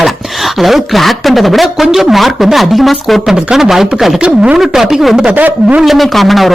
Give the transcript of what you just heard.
அதாவது கிராக் பண்றதை விட கொஞ்சம் மார்க் வந்து அதிகமா ஸ்கோர் பண்றதுக்கான வாய்ப்புகள் இருக்கு. மூணு டாபிக் வந்து பார்த்தா மூணுலயுமே காமனா வரும்.